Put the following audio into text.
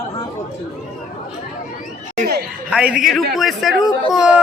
আর এদিকে রূপু এসছে, রূপু।